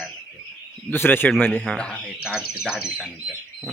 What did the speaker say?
लागते. दुसऱ्या शेडमध्ये, हां. एक 8 ते 10 दिवसानंतर.